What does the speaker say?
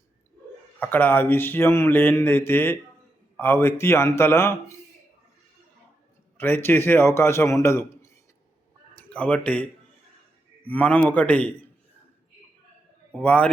అక్కడ ఆ విషయం లేనిదైతే ఆ వ్యక్తి అంతలా ట్రై చేసే అవకాశం ఉండదు. కాబట్టి మనం ఒకటి వారి.